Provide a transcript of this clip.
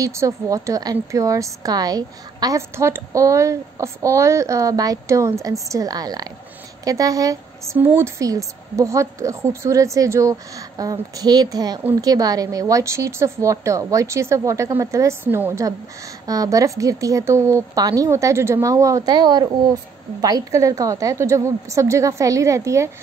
Sheets of water and pure sky, I have thought all of all by turns and still I lie. कहता है smooth fields, बहुत खूबसूरत से जो खेत हैं उनके बारे में। White sheets of water, white sheets of water का मतलब है स्नो। जब बर्फ़ गिरती है तो वो पानी होता है जो जमा हुआ होता है और वो वाइट कलर का होता है, तो जब वो सब जगह फैली रहती है।